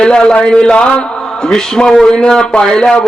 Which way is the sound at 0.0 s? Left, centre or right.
Centre.